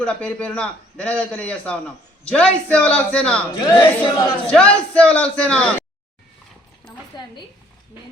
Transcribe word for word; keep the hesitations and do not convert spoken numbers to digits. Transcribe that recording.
కూడా పేరు పేరున ధన్యవాదాలు తెలియజేస్తా ఉన్నాం. జై సేవాలాల్ సేన, జై సేవాలాల్ సేన. నమస్తే అండి. నేను.